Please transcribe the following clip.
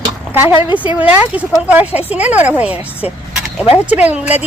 কাঁঠাল বিচিগুলা কিছুক্ষণ কষাইছি না, নরম হয়ে আসছে। এবার হচ্ছে বেগুনগুলা।